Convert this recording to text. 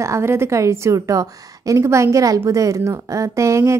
അവരത് കഴിച്ചു കേട്ടോ. എനിക്ക് ഭയങ്കര അത്ഭുതമായിരുന്നു. തേങ്ങ.